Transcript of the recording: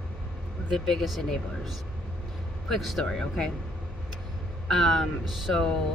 The biggest enablers. Quick story, okay? So